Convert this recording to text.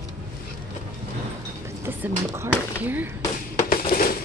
Put this in my cart here.